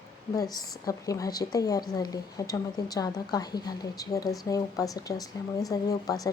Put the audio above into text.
बस, आपली भाजी तयार झाली. ह्याच्यामध्ये जादा काही घालायची गरज नाही, उपासाची असल्यामुळे सगळे उपासाचे.